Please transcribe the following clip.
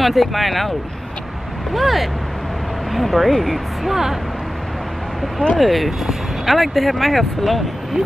Want to take mine out. What? My braids. What? Because I like to have my hair flowing. You